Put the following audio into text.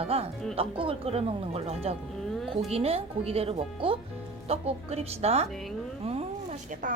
떡국을 끓여 먹는 걸로 하자고. 고기는 고기대로 먹고 떡국 끓입시다. 네. 맛있겠다.